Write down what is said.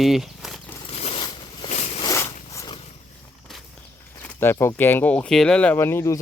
แต่พอแกงก็โอเคแล้วแหละวันนี้ดู